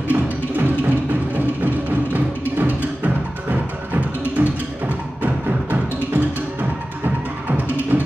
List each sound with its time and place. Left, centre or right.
0.1 s music: right
7.5 s music: right